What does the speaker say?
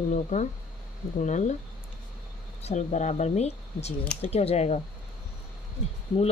मूलों का गुणनफल बराबर में 0। तो क्या हो जाएगा, मूलों।